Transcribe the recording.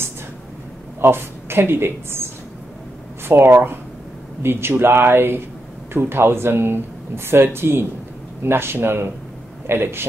Of candidates for the July 2013 national election.